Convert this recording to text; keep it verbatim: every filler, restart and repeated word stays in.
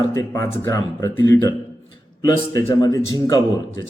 ते पाच ग्राम प्रति लिटर, प्लस त्याच्यामध्ये झिंकाबोर ज्याच्या.